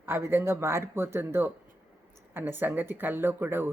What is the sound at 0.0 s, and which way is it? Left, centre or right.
Speech, right.